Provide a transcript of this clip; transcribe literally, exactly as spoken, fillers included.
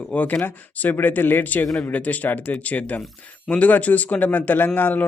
ఓకేనా? సో ఇప్పుడైతే లేట్ చేయకుండా వీడియో అయితే స్టార్ట్ అయితే చేద్దాం. ముందుగా చూసుకుంటే మన తెలంగాణలో.